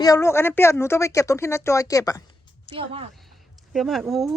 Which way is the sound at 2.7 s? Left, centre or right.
Centre.